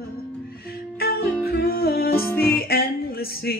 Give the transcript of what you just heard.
Out across the endless sea.